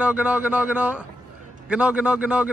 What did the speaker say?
Genau.